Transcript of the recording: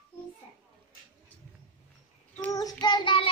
Poster डाला।